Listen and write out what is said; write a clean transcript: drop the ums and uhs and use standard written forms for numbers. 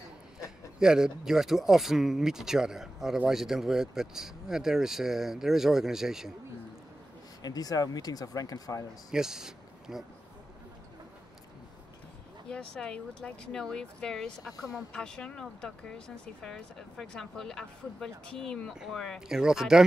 Yeah, you have to often meet each other, otherwise it don't work. But there is organization. And these are meetings of rank and filers. Yes. No. Yes, I would like to know if there is a common passion of dockers and seafarers, for example, a football team or In Rotterdam.